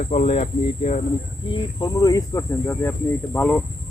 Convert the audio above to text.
করলে আপনি এটা মানে কি ফর্মুলা ইউজ করছেন যাতে আপনি এটা ভালো।